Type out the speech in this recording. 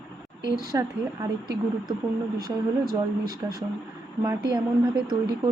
এর সাথে আরেকটি গুরুত্বপূর্ণ বিষয় হলো জল নিষ্কাশন। মাটি এমনভাবে তৈরি।